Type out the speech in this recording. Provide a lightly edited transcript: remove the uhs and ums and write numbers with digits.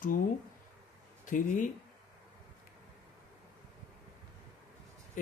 2 3।